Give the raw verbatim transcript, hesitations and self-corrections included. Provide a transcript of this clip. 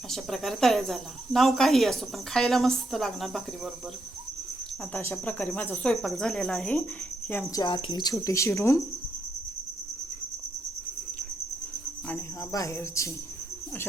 अशा प्रकारे तयार झाला. नाव काही असो, पण खायला मस्त लागणार भाकरीबरोबर. आता अशा प्रकारे माझा स्वयंपाक झालेला आहे. ही आमची आतली छोटीशी रूम आणि हा बाहेरची. अशा.